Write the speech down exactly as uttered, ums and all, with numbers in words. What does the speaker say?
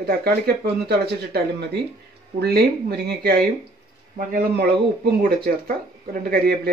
തക്കാളിക്കൊപ്പം ഒന്ന് തിളച്ചിട്ടിട്ടാലും മതി. ഉള്ളിയും മുരിങ്ങയ്ക്കായും മഞ്ഞളും മുളകും ഉപ്പും കൂടെ ചേർത്ത് രണ്ട് കരിവേപ്പില.